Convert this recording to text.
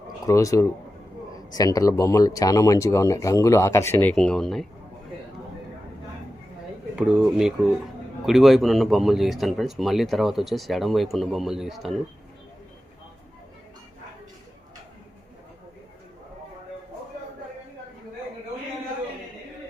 క్రోసూరు సెంటర్లో బొమ్మలు చాలా మంచిగా ఉన్నాయి, రంగులు ఆకర్షణీయంగా ఉన్నాయి. ఇప్పుడు మీకు కుడివైపునున్న బొమ్మలు చూపిస్తాను ఫ్రెండ్స్. మళ్ళీ తర్వాత వచ్చేసి ఎడమ వైపు ఉన్న బొమ్మలు చూపిస్తాను.